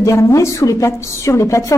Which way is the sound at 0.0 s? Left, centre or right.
Left.